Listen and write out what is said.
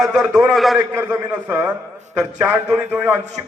जर 2000 एकर जमीन असेल तर 4 दोन्ही दोन्ही 80.